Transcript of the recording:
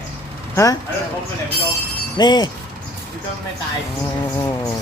ฮะ นี่ ไม่ตาย โอ้